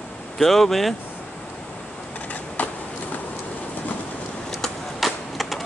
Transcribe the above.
Go, man.